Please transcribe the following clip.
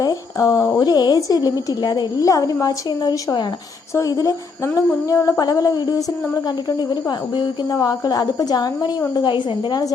ഒരു age limit ഇല്ലാതെ എല്ലാവരും വാച്ച് ചെയ്യുന്ന ഒരു ഷോയാണ്. സോ ഇതിൽ നമ്മൾ മുന്നേ ഉള്ള പല പല വീഡിയോസിലും നമ്മൾ കണ്ടിട്ടുണ്ട് ഇവർ ഉപയോഗിക്കുന്ന വാക്കുകൾ. അതിപ്പോൾ ജാൻമണിയുണ്ട് ഗൈസ്. എന്തിനാണ്?